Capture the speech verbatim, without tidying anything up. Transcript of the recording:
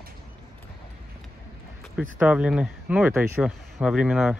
Представлены. Ну, это еще во времена.